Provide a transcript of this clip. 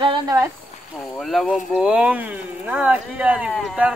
¿A dónde vas? Hola, bombón. Nada, aquí a disfrutar.